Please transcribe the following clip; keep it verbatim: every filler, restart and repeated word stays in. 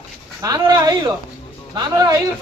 ನಾನೂರ ಐದು, ನಾನೂರ ಐದು.